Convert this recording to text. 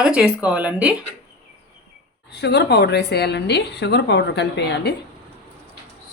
చేసుకోవాలండి. Sugar powder వేసేయాలండి. Sugar powder కలిపేయాలి.